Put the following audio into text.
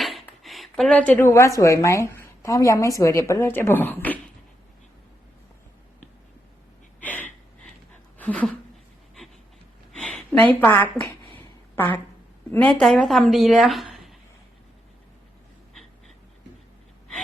ป้าเลิศจะดูว่าสวยไหม ถ้ายังไม่สวยเดี๋ยวป้าเลิศจะบอก ในปาก ปากแน่ใจว่าทำดีแล้ว